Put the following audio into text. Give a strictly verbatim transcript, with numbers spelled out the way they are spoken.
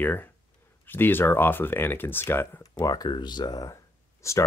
Here. These are off of Anakin Skywalker's uh, Star.